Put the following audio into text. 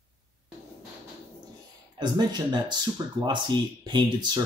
As mentioned, that super glossy painted surface.